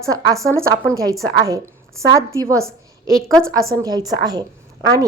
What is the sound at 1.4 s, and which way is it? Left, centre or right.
A woman's voice, centre.